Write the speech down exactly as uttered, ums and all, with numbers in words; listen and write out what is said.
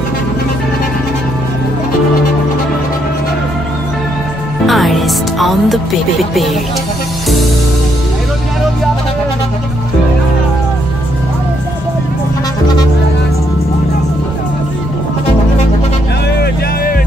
Artist on the beat.